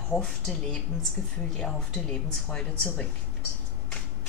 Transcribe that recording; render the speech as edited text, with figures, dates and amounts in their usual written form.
Erhoffte Lebensgefühl, die erhoffte Lebensfreude zurückgibt.